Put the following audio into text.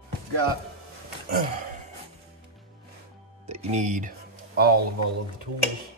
Got that you need all of the tools.